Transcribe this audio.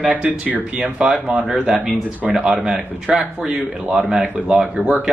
Connected to your PM5 monitor, that means it's going to automatically track for you. It'll automatically log your workout.